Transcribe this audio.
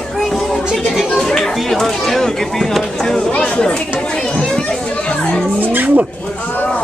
Give me a hug too. Give me a hug too.